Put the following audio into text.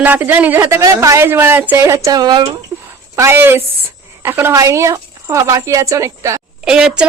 নাতিটা নিজের হাতে করে পায়েস বানাচ্ছে। এই হচ্ছে আমার পায়েস, এখনো হয়নি, হওয়া বাকি আছে অনেকটা। এই হচ্ছে।